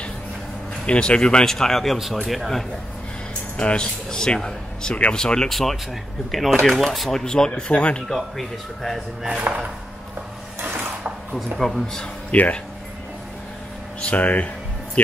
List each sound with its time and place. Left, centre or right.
0.8 s a man's voice: left
1.4 s speech: centre
3.5 s a man's voice: left
5.5 s speech: centre
7.2 s a man's voice: centre
8.4 s speech: centre
9.5 s speech: right
10.6 s mechanisms: right
11.5 s speech: centre
12.3 s speech: left
14.1 s speech: left